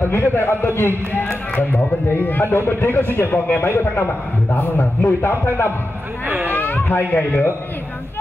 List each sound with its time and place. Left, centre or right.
0.1 s a man's voice: left
1.2 s speech: left
1.7 s a man's voice: left
4.7 s a man's voice: left
6.2 s speech: right
6.5 s speech: left